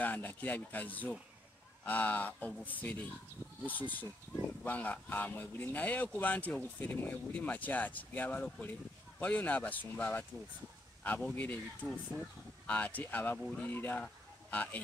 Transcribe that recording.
Uganda kirabika zo obufere bususse okubanga mwebuli, naye kuba nti obufere mwebuli makyaki g'abalokole, waliyo n'abasumba abatuufu aboogera ebituufu ate ababuulirira.